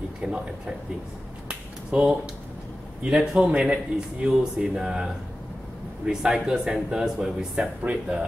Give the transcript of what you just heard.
It cannot attract things. So electromagnet is used in recycle centers where we separate the